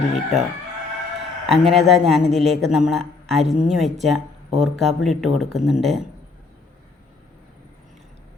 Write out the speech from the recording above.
കേട്ടോ. അങ്ങനെ അതാ ഞാനിതിലേക്ക് നമ്മൾ അരിഞ്ഞു വെച്ച ഓർക്കാപ്പുളി ഇട്ട് കൊടുക്കുന്നുണ്ട്.